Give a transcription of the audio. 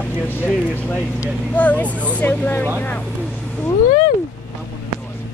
You're serious late getting Whoa, this is so blurring out. Woo!